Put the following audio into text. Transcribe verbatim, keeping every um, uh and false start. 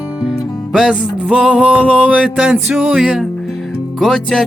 Пес двоголовий танцює, котя.